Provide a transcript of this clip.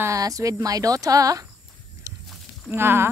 With my daughter nga.